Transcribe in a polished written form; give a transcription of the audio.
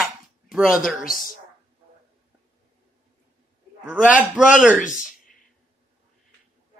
Brothers. Rap Brothers.